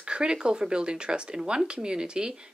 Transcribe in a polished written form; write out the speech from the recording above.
Critical for building trust in one community.